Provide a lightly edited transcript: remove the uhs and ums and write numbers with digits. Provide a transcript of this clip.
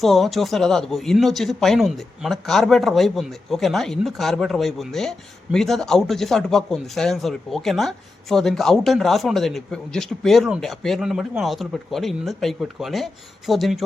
So చూస్తారు కదా, అదిగో ఇన్ వచ్చేసి పైన ఉంది, మన కార్బేటర్ వైపు ఉంది. ఓకేనా? ఇన్ కార్బేటర్ వైపు ఉంది, మిగతాది అవుట్ వచ్చేసి అటుపక్క ఉంది, సైలెన్సర్ వైపు. ఓకేనా? సో దీనికి అవుట్ అని రాసి ఉండదండి, జస్ట్ పేర్లు ఉంటాయి. ఆ పేర్లను బట్టి మనం అవతల పెట్టుకోవాలి, ఇన్ అనేది పైకి పెట్టుకోవాలి. సో దీనికి.